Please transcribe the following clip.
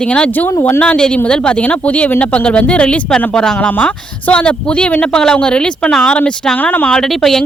பார்த்தீங்கன்னா ஜூன் 1ஆம் தேதி முதல் பார்த்தீங்கன்னா புதிய விண்ணப்பங்கள் வந்து ரிலீஸ் பண்ண போகிறாங்களாமா. ஸோ அந்த புதிய விண்ணப்பங்களை அவங்க ரிலீஸ் பண்ண ஆரம்பிச்சிட்டாங்கன்னா நம்ம ஆல்ரெடி இப்போ எங்கே